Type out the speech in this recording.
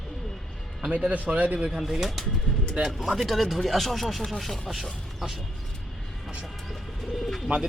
আমি এটারে সরাই দিব এখান থেকে। দেন মাদিটারে ধরি, আসো আসো আসো আসো আসো আসো আসো মাদি।